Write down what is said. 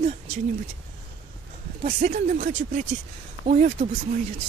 Да, что-нибудь по секондам хочу пройтись. Ой, автобус мой идет.